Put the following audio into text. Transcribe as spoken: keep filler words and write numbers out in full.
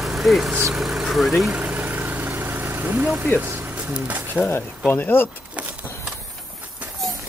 It's pretty, pretty obvious. Okay, bonnet up.